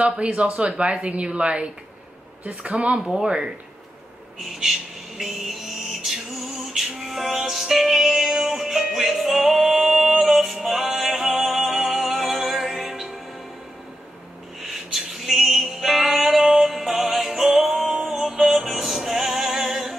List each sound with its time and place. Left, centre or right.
0.0 s a woman's voice: right
4.6 s music: centre
14.7 s music: centre